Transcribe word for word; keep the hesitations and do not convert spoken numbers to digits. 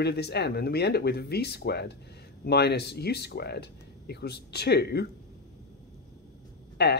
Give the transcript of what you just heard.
Rid of this m, and then we end up with v squared minus u squared equals two